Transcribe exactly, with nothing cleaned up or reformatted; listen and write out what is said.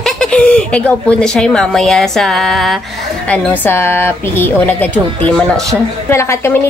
Eh, gaupod na siya yung mamaya sa ano sa P E O, naga-duty man na siya. Malakat kami ni